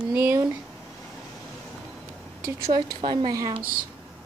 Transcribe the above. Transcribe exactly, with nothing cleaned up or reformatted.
Noon to try to find my house.